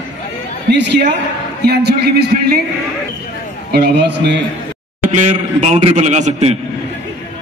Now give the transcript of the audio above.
Miss किया ये अंशुल की मिस फील्डिंग। और आभास ने प्लेयर बाउंड्री पर लगा सकते हैं।